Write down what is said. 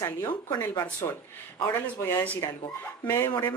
Salió con el Varsol. Ahora les voy a decir algo. Me demoré.